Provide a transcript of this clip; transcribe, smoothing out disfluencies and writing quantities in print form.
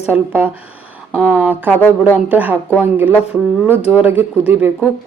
ಸ್ವಲ್ಪ ಕಾದ ಬಿಡು ಅಂತೇಳಿ ಹಾಕುವಂಗಿಲ್ಲ, ಫುಲ್ಲು ಜೋರಾಗಿ ಕುದಿಬೇಕು.